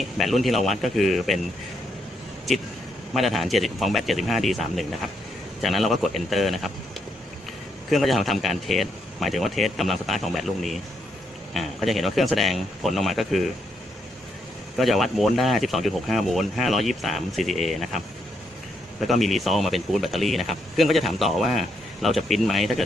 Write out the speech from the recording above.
แบตรุ่นที่เราวัดก็คือเป็น จิตมาตรฐาน7ของแบต 75D31 นะครับ จากนั้นเราก็กด enter นะครับ เครื่องก็จะทำการ test หมายถึงว่า test กำลังสตาร์ทของแบตลูกนี้ ก็จะเห็นว่าเครื่องแสดงผลออกมาก็คือ ก็จะวัดโวลต์ได้ 12.65 โวลต์ 523 CCA นะครับ แล้วก็มีresult มาเป็น good battery นะครับ เครื่องก็จะถามต่อว่าเราจะปริ้นไหมถ้าเกิด